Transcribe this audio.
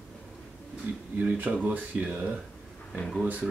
Urethra goes here and goes.